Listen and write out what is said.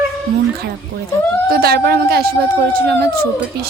মন খারাপ করে থাকো। তো তারপর আমাকে আশীর্বাদ করেছিল আমার ছোটো পিসি।